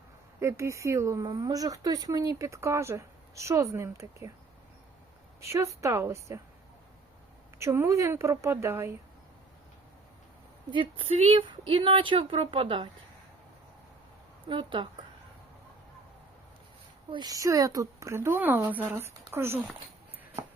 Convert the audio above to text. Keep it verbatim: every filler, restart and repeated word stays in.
Епіфілумом. Може, хтось мені підкаже, що з ним таке? Що сталося? Чому він пропадає? Відцвів і почав пропадати. Отак. Ось що я тут придумала, зараз покажу.